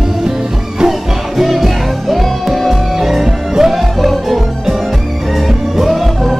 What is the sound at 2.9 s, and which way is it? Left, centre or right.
Music, centre.